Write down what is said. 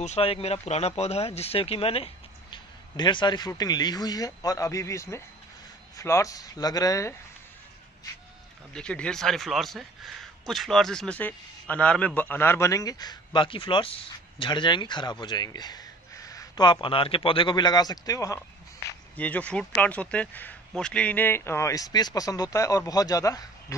दूसरा एक मेरा पुराना पौधा है जिससे कि मैंने ढेर सारी फ्रूटिंग ली हुई है और अभी भी इसमें फ्लावर्स लग रहे हैं। अब देखिए ढेर सारे फ्लावर्स हैं। कुछ फ्लावर्स इसमें से अनार में अनार बनेंगे, बाकी फ्लावर्स झड़ जाएंगे, ख़राब हो जाएंगे। तो आप अनार के पौधे को भी लगा सकते हो। हाँ, ये जो फ्रूट प्लांट्स होते हैं मोस्टली इन्हें स्पेस पसंद होता है और बहुत ज़्यादा धूप।